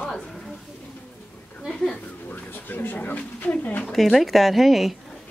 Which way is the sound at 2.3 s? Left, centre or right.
Left.